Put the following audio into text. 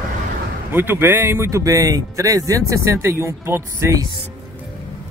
Muito bem, muito bem. 361.6.